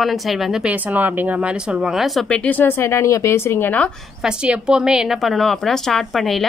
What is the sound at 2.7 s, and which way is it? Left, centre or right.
Speech, left.